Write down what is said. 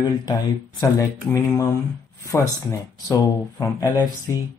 Will type select minimum first name. So from LFC.